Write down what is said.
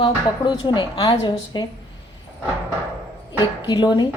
પકડું છું ને આ જ હશે 1 કિલોની.